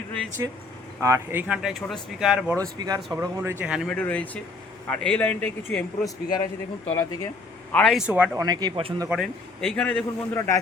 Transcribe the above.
রয়েছে। আর এইখানটায় ছোটো স্পিকার, বড় স্পিকার সব রকম রয়েছে, হ্যান্ডমেডও রয়েছে। আর এই লাইনটায় কিছু এমপ্রো স্পিকার আছে দেখুন, তলা থেকে 250 ওয়াট, অনেকেই পছন্দ করেন। এইখানে দেখুন বন্ধুরা।